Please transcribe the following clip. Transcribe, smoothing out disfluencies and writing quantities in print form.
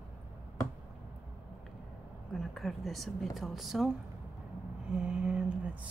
I'm gonna curve this a bit also, and let's